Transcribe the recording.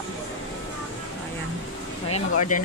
Ayan. So, ayan, mag-order.